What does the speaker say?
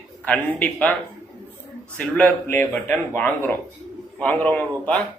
கண்டிப்பாக silver play button வாங்குகிறோம். வாங்குறோமா பாப்பா?